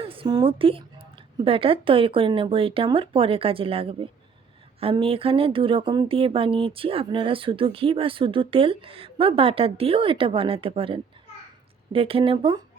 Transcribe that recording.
Smoothie batter তৈরি করে নেব, এটা আমার পরে কাজে লাগবে। আমি এখানে দু রকম দিয়ে বানিয়েছি, আপনারা শুধু ঘি বা শুধু তেল বা বাটার দিয়েও এটা বানাতে পারেন। দেখে নেব।